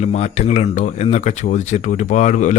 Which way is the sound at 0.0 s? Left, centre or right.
Left.